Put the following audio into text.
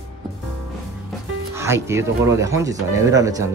はい、っていうところで本日はね、うららちゃん。